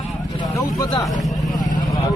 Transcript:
1450.